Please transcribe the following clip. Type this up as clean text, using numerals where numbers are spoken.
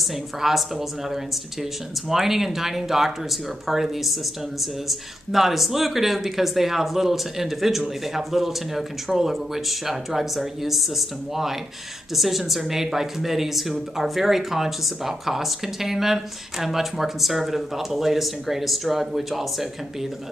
For hospitals and other institutions. Wining and dining doctors who are part of these systems is not as lucrative because they have little to individually, they have little to no control over which drugs are used system-wide. Decisions are made by committees who are very conscious about cost containment and much more conservative about the latest and greatest drug, which also can be the most